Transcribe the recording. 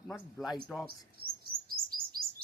আপনার ব্লাইটক্স।